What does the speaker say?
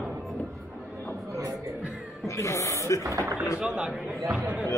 Żona, kurwa.